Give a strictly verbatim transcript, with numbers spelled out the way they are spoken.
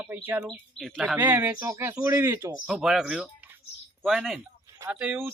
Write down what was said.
પૈસાનું. એટલા કે બે વેચો કે સોડી વેચો. શું ફરક રહ્યો? કોઈ નહીં. આ તો એવું.